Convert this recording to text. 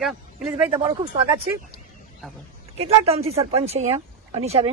નિલેશભાઈ, તમારું ખૂબ સ્વાગત છે. કેટલા ટર્મથી સરપંચ છે અહીંયા અનિશાબેન?